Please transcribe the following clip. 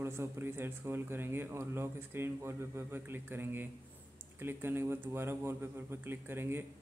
थोड़ा सा ऊपर की साइड स्क्रॉल करेंगे और lock screen wallpaper पर क्लिक करेंगे। क्लिक करने के बाद दोबारा वॉलपेपर पर क्लिक करेंगे।